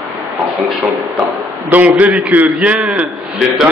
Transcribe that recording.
En fonction du temps. Donc, vous voulez dire que rien l'État.